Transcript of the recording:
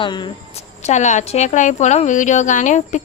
చాలా చీకటి అయిపోవడం, వీడియో కానీ పిక్.